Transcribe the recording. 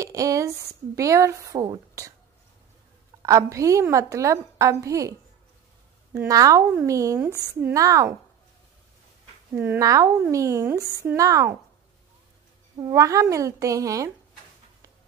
Is barefoot. अभी मतलब अभी। Now means now. Now means now. वहाँ मिलते हैं।